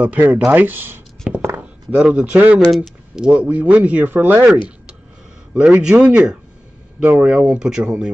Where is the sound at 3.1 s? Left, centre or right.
Centre.